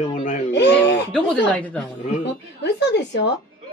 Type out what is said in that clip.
もない。どこで泣いてたの？嘘でしょ？